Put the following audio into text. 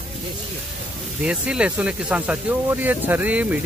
देसी लहसुन है किसान साथियों। और ये छर्री।